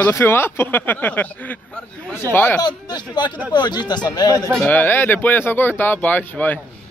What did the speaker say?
Vou filmar, pô. Para. Deixa eu filmar que depois eu edito essa merda. É, depois é só cortar a parte, vai.